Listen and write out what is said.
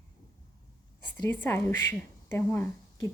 स्त्रीचं आयुष्य तेव्हा.